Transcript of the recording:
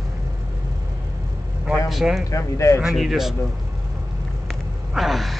Like so. Tell me your dad. And you just.